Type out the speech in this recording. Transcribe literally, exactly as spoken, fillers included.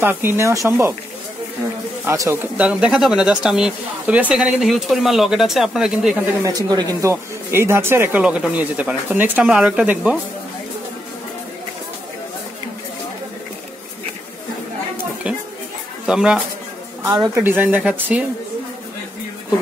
তা কি নেওয়া সম্ভব? আচ্ছা ওকে, দেখাতে হবে না, জাস্ট আমি তো বেশ এখানে কিন্তু হিউজ পরিমাণ লকেট আছে, আপনারা কিন্তু এখান থেকে ম্যাচিং করে কিন্তু এই ধাঁচের একটা লকেটও নিয়ে যেতে পারেন। তো নেক্সট আমরা আরো একটা দেখবো। ওকে, তো আমরা আরো একটা ডিজাইন দেখাচ্ছি। খুব।